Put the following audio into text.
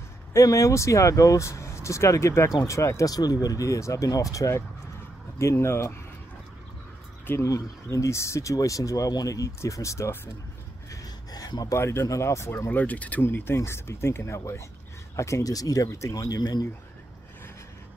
Hey man, we'll see how it goes. Just got to get back on track. That's really what it is. I've been off track, getting in these situations where I want to eat different stuff, and my body doesn't allow for it. I'm allergic to too many things to be thinking that way. I can't just eat everything on your menu.